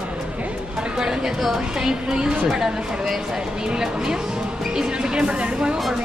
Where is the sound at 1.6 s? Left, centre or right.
Centre.